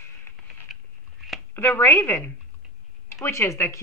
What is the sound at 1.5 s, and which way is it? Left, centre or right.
Speech, left.